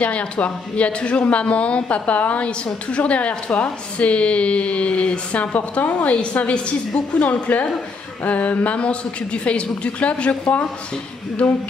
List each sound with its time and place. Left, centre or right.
0.0 s a woman's voice: left
5.4 s a woman's voice: left
10.4 s speech: left